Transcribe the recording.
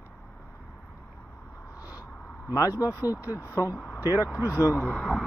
Mais uma fronteira cruzando.